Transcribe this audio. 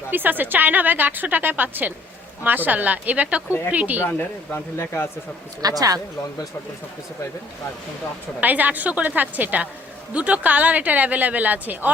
Piece আছে। China bag 800 টাকায় পাচ্ছেন, মাশাআল্লাহ। এই ব্যাগটা খুব প্রিটি। ব্র্যান্ডের লেখা আছে, সবকিছু আছে, long bell, short bell সবকিছু পাইবেন। প্রাইস কিন্তু 800 টাকা। প্রাইস 800 করে থাকছে। এটা দুটো কালার এটার অ্যাভেলেবেল আছে।